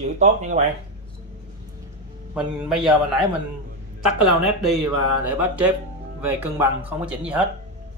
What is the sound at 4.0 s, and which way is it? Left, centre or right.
Speech, centre.